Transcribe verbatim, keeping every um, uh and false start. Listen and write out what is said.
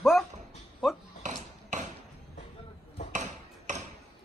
बो।